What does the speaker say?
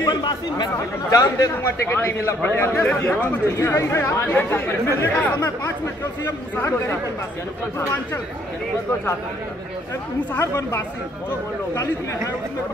मैं जान दे दूंगा, टिकट नहीं मिला पटियाला। समय 5 मिनट केवल मुसहर गरीब वनवासी पूर्वांचल मुसहर वनवासी जो दलित में है उसमें।